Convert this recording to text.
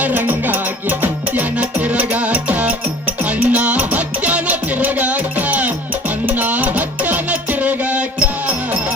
ರಂಗಾಗಿ ಹತ್ಯನ ತಿರುಗಾಕ, ಅಣ್ಣ ಹತ್ಯನ ತಿರುಗಾಕ, ಅಣ್ಣ ಹತ್ಯನ ತಿರುಗಾಕ.